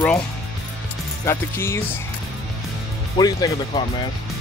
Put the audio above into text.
Bro, got the keys. What do you think of the car, man?